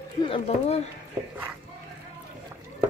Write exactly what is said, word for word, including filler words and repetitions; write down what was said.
Hmm, ang bango.